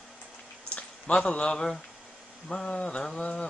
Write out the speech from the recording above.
Mother lover, mother lover.